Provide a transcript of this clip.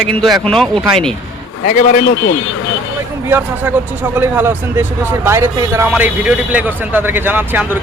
কিন্তু এখনো উঠায়নি, একেবারে নতুন। আসসালামু আলাইকুম ভিউয়ার্স, আশা করছি সকলেই ভালো আছেন। দেশ ও দেশের বাইরে থেকে যারা আমার এই ভিডিওটি প্লে করছেন তাদেরকে জানাচ্ছি আন্তরিক।